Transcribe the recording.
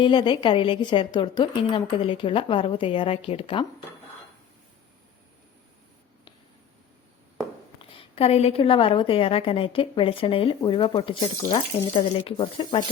മല്ലിയിലത് കറിയിലേക്ക് ചേർത്ത് കൊടുത്തു. ഇനി നമുക്കിതിലേക്കുള്ള വറവ് തയ്യാറാക്കിയെടുക്കാം. കറിയിലേക്കുള്ള വറവ് തയ്യാറാക്കാനായിട്ട് വെളിച്ചെണ്ണയിൽ ഉലുവ പൊട്ടിച്ചെടുക്കുക. എന്നിട്ട് അതിലേക്ക് കുറച്ച്.